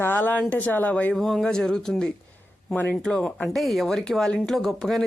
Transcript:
చాలా అంటే చాలా వైభవంగా జరుగుతుంది మన ఇంట్లో. అంటే ఎవరికి వాళ్ళ ఇంట్లో గొప్పగానే.